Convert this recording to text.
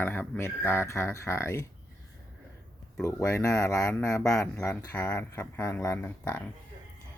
นะครับ เมตตาค้าขาย ปลูกไว้หน้าร้านหน้าบ้านร้านค้านะครับ ห้างร้านต่างๆ